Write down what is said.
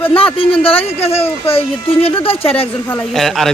না, তিনজন ধরা গেছে, তিনজন ধরছে আর একজন ফালাই গেছে। আর।